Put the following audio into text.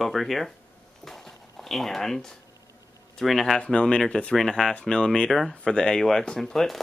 Over here, and 3.5 millimeter to 3.5 millimeter for the AUX input.